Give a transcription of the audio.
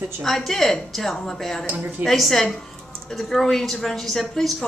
I did tell them about it. They said, the girl answered the phone, she said, please call.